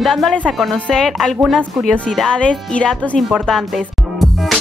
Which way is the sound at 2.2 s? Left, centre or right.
Left.